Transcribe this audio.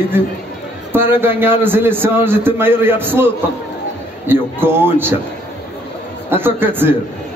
Para ganhar as eleições e ter maioria absoluta. E eu, concha. Então quer dizer,